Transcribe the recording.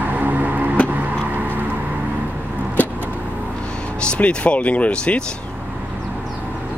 Split folding rear seats.